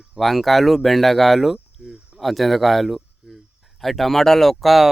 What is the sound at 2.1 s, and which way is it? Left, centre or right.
Speech, centre.